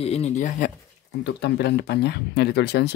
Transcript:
Ini dia ya untuk tampilan depannya. Ada tulisan.